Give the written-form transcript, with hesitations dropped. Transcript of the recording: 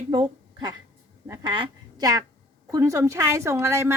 บุ๊กค่ะนะคะ จากคุณสมชายส่งอะไรมา